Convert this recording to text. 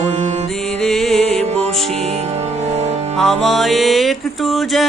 মন্দিরে বসি, আমায় একটু।